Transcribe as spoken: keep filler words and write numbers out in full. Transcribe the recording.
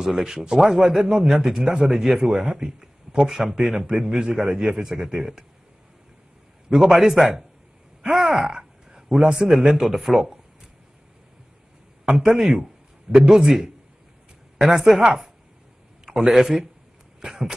Elections. Why is why that not Nyantakyi? That's why the G F A were happy. Pop champagne and played music at the G F A secretariat. Because by this time, ah, we'll have seen the length of the flock. I'm telling you, the dossier, and I still have. On the F A?